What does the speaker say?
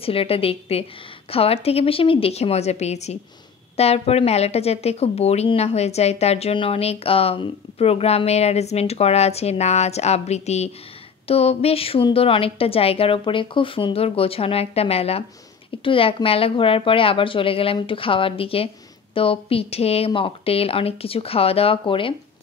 ছিল এটা দেখতে। খাওয়ার থেকে বেশি আমি দেখে মজা পেয়েছি। তারপরে মেলাটা যাতে খুব বোরিং না হয়ে যায় তার জন্য অনেক প্রোগ্রামের অ্যারেঞ্জমেন্ট করা আছে, নাচ, আবৃত্তি। তো বেশ সুন্দর অনেকটা জায়গার ওপরে খুব সুন্দর গোছানো একটা মেলা। একটু এক মেলা ঘোরার পরে আবার চলে গেলাম একটু খাওয়ার দিকে। তো পিঠে, মকটেল অনেক কিছু খাওয়া দাওয়া করে।